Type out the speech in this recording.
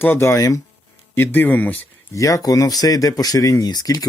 Складаємо і дивимось, як воно все йде по ширині, скільки.